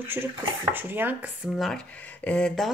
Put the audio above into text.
Çürüyen kısımlar daha